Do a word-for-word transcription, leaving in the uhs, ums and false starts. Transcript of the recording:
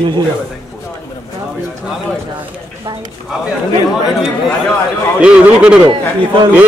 ये इधर ही खड़े रहो। ये।